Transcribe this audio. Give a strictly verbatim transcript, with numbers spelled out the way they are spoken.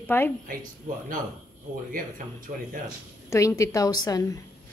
Five? Eight, what? No. All together come to twenty thousand. twenty thousand.